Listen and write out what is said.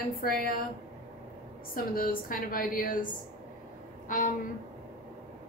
And Freya, some of those kind of ideas.